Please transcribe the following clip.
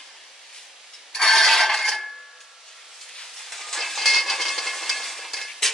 (no speech)